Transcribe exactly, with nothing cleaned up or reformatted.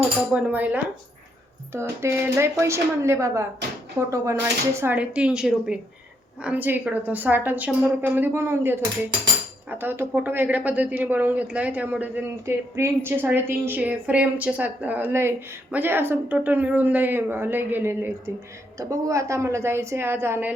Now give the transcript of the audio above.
होता बनवायला, तर ते लय पैसे म्हणले बाबा फोटो बनवायचे साडेतीनशे रुपये. आमच्या इकडं तर साठ आणि शंभर रुपयामध्ये बनवून देत होते. आता तो फोटो वेगळ्या पद्धतीने बनवून घेतला आहे, त्यामुळे त्यांनी ते प्रिंटचे साडेतीनशे, फ्रेमचे सात लय, म्हणजे असं टोटल मिळून लय लय गेलेले ते. तर बघू आता, मला जायचं आहे आज आणायला.